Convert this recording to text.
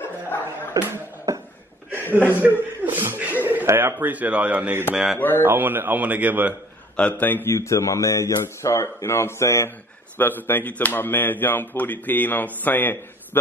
Hey, I appreciate all y'all niggas, man. I wanna give a thank you to my man Young Chart, you know what I'm saying? Special thank you to my man Young Pootie P, you know what I'm saying?